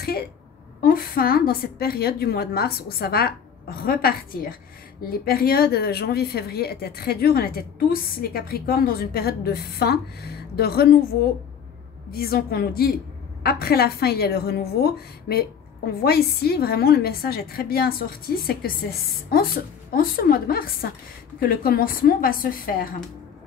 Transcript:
Enfin dans cette période du mois de mars où ça va repartir. Les périodes janvier-février étaient très dures, on était tous les Capricornes dans une période de fin, de renouveau. Disons qu'on nous dit après la fin il y a le renouveau, mais on voit ici vraiment le message est très bien sorti, c'est que c'est en ce mois de mars que le commencement va se faire.